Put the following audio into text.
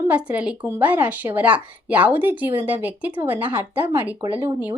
ಕುಟುಂಬಸ್ಥರಲ್ಲಿ ಕುಂಭ ರಾಶಿಯವರ ಯಾವುದೇ ಜೀವನದ ವ್ಯಕ್ತಿತ್ವವನ್ನು ಅರ್ಥ ಮಾಡಿಕೊಳ್ಳಲು ನೀವು.